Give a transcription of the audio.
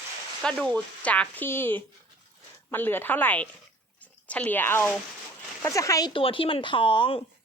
ก็ดูจากที่ มันเหลือเท่าไหร่ เฉลี่ยเอา ก็จะให้ตัวที่มันท้อง